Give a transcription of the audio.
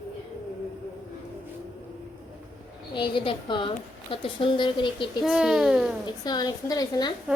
এই যে দেখো কত সুন্দর করে কেটেছি, দেখছো অনেক সুন্দর হয়েছে না?